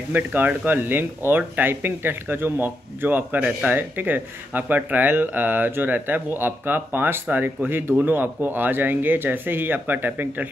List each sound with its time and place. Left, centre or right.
0.1 s speech: right